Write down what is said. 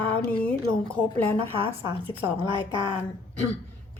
านี้ลงครบแล้วนะคะ 32 รายการ